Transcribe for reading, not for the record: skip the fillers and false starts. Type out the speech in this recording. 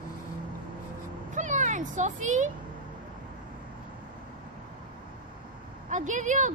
Come on, Sophie. I'll give you a